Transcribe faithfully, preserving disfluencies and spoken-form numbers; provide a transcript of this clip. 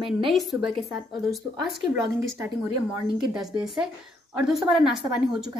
मैं नई सुबह के साथ। और दोस्तों आज की ब्लॉगिंग की स्टार्टिंग हो रही है मॉर्निंग के दस बजे से। और दोस्तों हमारा नाश्ता पानी हो चुका।